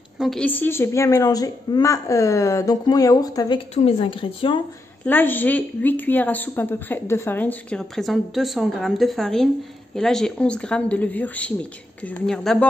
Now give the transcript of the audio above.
Donc ici, j'ai bien mélangé mon yaourt avec tous mes ingrédients. Là, j'ai 8 cuillères à soupe à peu près de farine, ce qui représente 200 g de farine. Et là, j'ai 11 g de levure chimique que je vais venir d'abord.